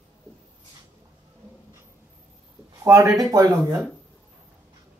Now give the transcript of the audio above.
Quadratic polynomial.